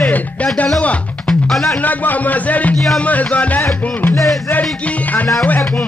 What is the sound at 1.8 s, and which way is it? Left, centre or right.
Speech, left.